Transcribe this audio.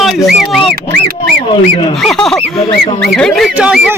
Hat-trick chance भाई।